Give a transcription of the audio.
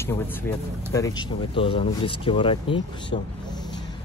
Коричневый цвет, коричневый тоже английский воротник, все.